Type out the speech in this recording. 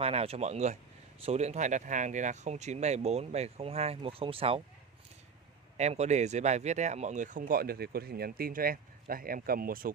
Hoa nào cho mọi người. Số điện thoại đặt hàng thì là 0974 702 106. Em có để dưới bài viết đấy ạ, mọi người không gọi được thì có thể nhắn tin cho em. Đây, em cầm một số.